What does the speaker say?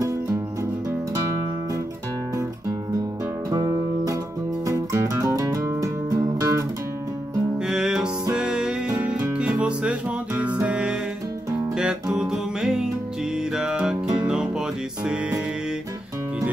Eu sei que vocês vão dizer que é tudo mentira, que não pode ser, que